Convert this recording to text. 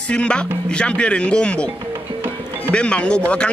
Simba Jean-Pierre Ngombo, Bemba Ngombo.